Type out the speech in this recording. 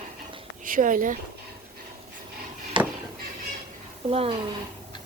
Şöyle. Ulan.